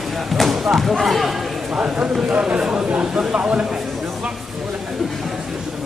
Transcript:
بيطلع ولا حاجة، بيطلع ولا حاجة.